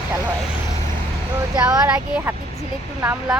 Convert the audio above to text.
বিশাল হয়। তো যাওয়ার আগে হাতির ঝিলে একটু নামলাম।